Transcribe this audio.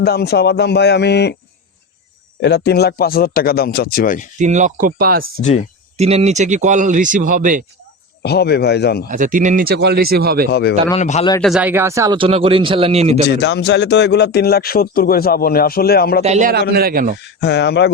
দাম চাওয়া দাম ভাই, আমি এটা 3,05,000 টাকা দাম চাচ্ছি ভাই। 3,05,000। জি। তিনের নিচে কি কল রিসিভ হবে? হবে ভাই, জান। আচ্ছা, তিনের নিচে কল রিসিভ হবে। হবে ভাই। তার মানে ভালো একটা জায়গা আছে, আলোচনা করে ইনশাল্লাহ নিয়ে নিতে পারবে। জি, দাম চাইলে তো এগুলা 3,70,000 করে চাবো না আসলে আমরা তো মনে করেন- তাইলে আর আপনারা কেন? হ্যাঁ, আমরা।